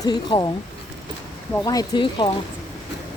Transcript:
ถือของ บอกว่าให้ถือของ